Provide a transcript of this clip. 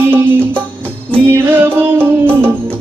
நிலவும்.